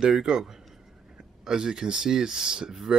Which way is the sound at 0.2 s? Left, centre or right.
Centre.